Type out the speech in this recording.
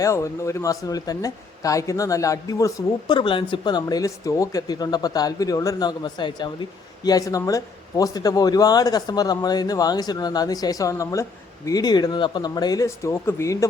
ഒരു മാസത്തിനുള്ളിൽ തന്നെ കായ്ക്കുന്ന നല്ല അടിപൊളി സൂപ്പർ പ്ലാന്റ്സ് ഇപ്പോൾ നമ്മുടെ കയ്യിൽ സ്റ്റോക്ക് എത്തിയിട്ടുണ്ട്. അപ്പോൾ താല്പര്യമുള്ളവർ നമുക്ക് മെസ്സേജ് അയച്ചാൽ മതി. ഈ ആഴ്ച നമ്മൾ പോസ്റ്റ് ഇട്ടപ്പോൾ ഒരുപാട് കസ്റ്റമർ നമ്മളെ നിന്ന് വാങ്ങിച്ചിട്ടുണ്ട്. അതിനുശേഷമാണ് നമ്മൾ വീഡിയോ ഇടുന്നത്. അപ്പോൾ നമ്മുടെ കയ്യിൽ സ്റ്റോക്ക് വീണ്ടും.